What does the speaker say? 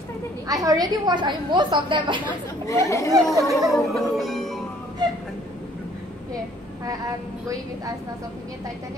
I already watched, I mean, most of them. Okay, I'm going with Asna's opinion. Titanic.